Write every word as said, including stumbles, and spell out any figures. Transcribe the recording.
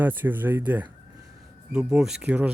Вже йде. Дубовський.